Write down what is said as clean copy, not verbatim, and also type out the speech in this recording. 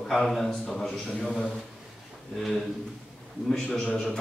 Lokalne, stowarzyszeniowe. Myślę, że